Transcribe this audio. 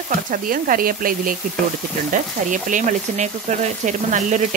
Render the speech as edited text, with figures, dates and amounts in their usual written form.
കുറച്ചധികം കറിവേപ്പില ഇതിലേക്ക് ഇട്ട് കൊടുത്തിട്ടുണ്ട്. കറിവേപ്പിലയും വെളിച്ചെണ്ണയൊക്കെ കൂടെ ചേരുമ്പോൾ നല്ലൊരു